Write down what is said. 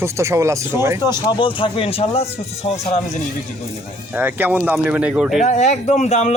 সুস্থ সবল আছে তো ভাই? সুস্থ সবল থাকবে ইনশাল্লাহ। সুস্থ সবল ছাড়া আমি জিনিস বিক্রি করিনি ভাই। কেমন দাম নেবেন এই গরুটির? এটা একদম দাম।